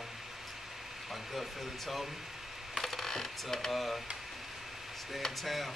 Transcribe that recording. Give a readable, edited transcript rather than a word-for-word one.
My gut feeling told me to stay in town.